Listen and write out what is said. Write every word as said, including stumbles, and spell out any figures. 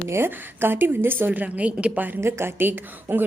கார்த்தி வந்து சொல்கிறாங்க. இங்கே பாருங்க கார்த்திக், உங்கள்.